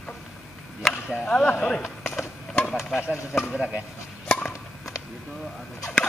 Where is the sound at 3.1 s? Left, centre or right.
Left.